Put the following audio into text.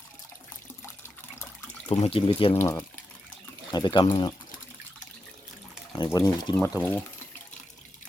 ผมให้กินไปเทียนหนึงแล้วครับ ให้ไปกำหนึงแล้ว ให้วันนี้กินหมดทั้งหมด